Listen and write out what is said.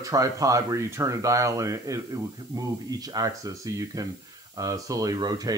Tripod where you turn a dial and it will move each axis so you can slowly rotate.